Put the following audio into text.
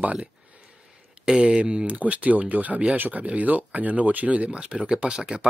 Vale. Cuestión, yo sabía eso, que había habido Año Nuevo Chino y demás, pero ¿qué pasa? Que aparte